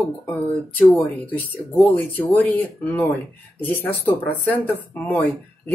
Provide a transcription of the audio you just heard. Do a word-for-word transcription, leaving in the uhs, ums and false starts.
э, теории, то есть голой теории ноль. Здесь на сто процентов мой.